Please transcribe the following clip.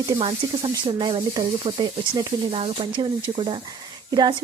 అయితే మానసిక సమస్యలు ఉన్నాయో అవన్నీ తొలగిపోతాయి. వచ్చినటువంటి నాగపంచమి నుంచి కూడా ఈ రాశి.